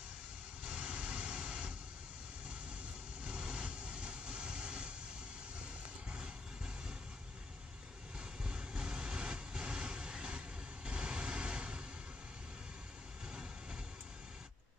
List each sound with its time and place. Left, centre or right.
0.7 s vehicle: right
3.3 s vehicle: right
6.0 s music: right
8.2 s vehicle: right
10.9 s a sound: right
13.3 s a sound: right